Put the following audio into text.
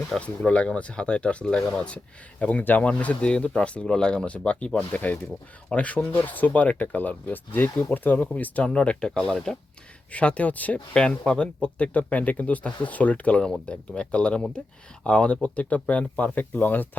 টার্সেলগুলো লাগানো আছে, হাতায় টার্সেল লাগানো আছে এবং জামার নিচে দিয়ে কিন্তু টার্সেলগুলো লাগানো আছে। বাকি পার্ট দেখাই দিব। অনেক সুন্দর সুপার একটা কালার, যে কেউ পরতে পারবে, খুব স্ট্যান্ডার্ড একটা কালার এটা। সাথে হচ্ছে প্যান্ট পাবেন, প্রত্যেকটা প্যান্টে কিন্তু থাকছে সলিড কালারের মধ্যে, একদম এক কালারের মধ্যে। আর আমাদের প্রত্যেকটা pant perfect long আছে।